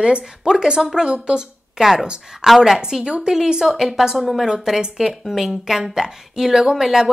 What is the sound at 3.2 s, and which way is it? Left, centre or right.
Speech, centre.